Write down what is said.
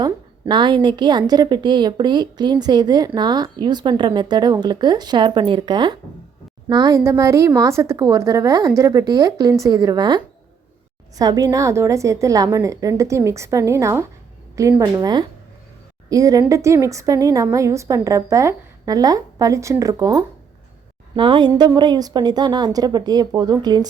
நான் இன்றைக்கி அஞ்சரை பெட்டியை எப்படி க்ளீன் செய்து நான் யூஸ் பண்ணுற மெத்தடை உங்களுக்கு ஷேர் பண்ணியிருக்கேன். நான் இந்த மாதிரி மாதத்துக்கு ஒரு தடவை அஞ்சரை பெட்டியை க்ளீன் செய்திருவேன். சபீனா அதோடு சேர்த்து லெமனு ரெண்டுத்தையும் மிக்ஸ் பண்ணி நான் க்ளீன் பண்ணுவேன். இது ரெண்டுத்தையும் மிக்ஸ் பண்ணி நம்ம யூஸ் பண்ணுறப்ப நல்லா பளிச்சுன்னு இருக்கும். நான் இந்த முறை யூஸ் பண்ணி தான் நான் அஞ்சரை பெட்டியை எப்போதும் க்ளீன்.